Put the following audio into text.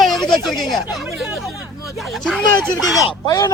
எதுக்கு வச்சிருக்கீங்க? சும்மா வச்சிருக்கீங்க. பையன்.